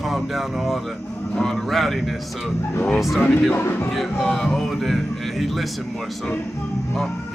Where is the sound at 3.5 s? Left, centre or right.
Left.